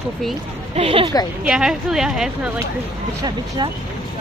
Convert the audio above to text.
Puffy. It's great. Yeah, hopefully our hair's not like this bitcha bitcha.